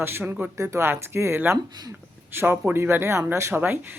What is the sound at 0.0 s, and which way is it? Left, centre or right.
Speech, right.